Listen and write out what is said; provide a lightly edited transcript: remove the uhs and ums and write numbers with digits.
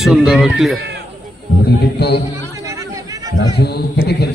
সুন্দর ক্লিয়ার। রাজু কেটে।